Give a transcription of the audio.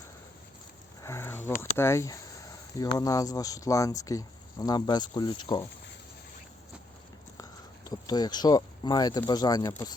Лохтей, його назва шотландський, вона без колючков. Тобто, якщо маєте бажання.